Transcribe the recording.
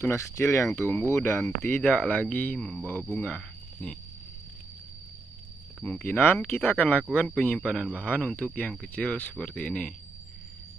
Tunas kecil yang tumbuh dan tidak lagi membawa bunga. Nih. Kemungkinan kita akan lakukan penyimpanan bahan untuk yang kecil seperti ini.